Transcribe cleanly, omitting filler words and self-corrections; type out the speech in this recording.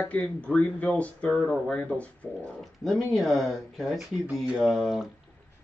Greenville's third, Orlando's 4. Let me, can I see the?